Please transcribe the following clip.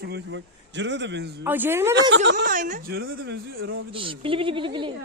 Şuradaki bak. Ceren'e de benziyor. Ay Ceren'e benziyor lan aynı. Ceren'e de benziyor, Erol abi de benziyor. Bili bili bili bili.